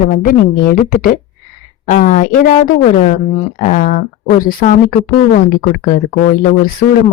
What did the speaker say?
வந்து நீங்கள் எடுத்துட்டு ஏதாவது ஒரு சாமிக்கு பூ வாங்கி கொடுக்கறதுக்கோ இல்லை ஒரு சூடம்.